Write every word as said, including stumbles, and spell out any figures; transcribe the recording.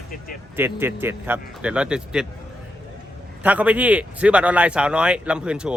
เจ็ดเจ็ดเจ็ดครับเจ็ดร้อยเจ็ดสิบเจ็ด ถ้าเข้าไปที่ซื้อบัตรออนไลน์สาวน้อยลำเพลินโชว์